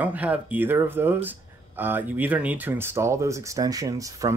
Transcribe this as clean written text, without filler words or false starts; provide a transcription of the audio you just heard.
Don't have either of those, you either need to install those extensions from